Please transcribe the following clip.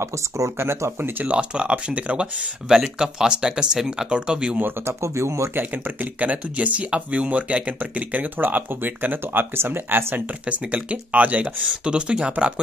आपको स्क्रॉल करना है तो आपको नीचे लास्ट वाला ऑप्शन दिख रहा होगा वैलेट का, फास्टैग का, सेविंग अकाउंट का, व्यू मोर का। तो आपको व्यू मोर के आइकन पर क्लिक करना है। तो जैसे ही आप व्यू मोर के आइकन पर क्लिक करेंगे थोड़ा आपको वेट करना है तो आपके सामने ऐसा इंटरफेस निकल के आ जाएगा। तो दोस्तों यहाँ पर आपको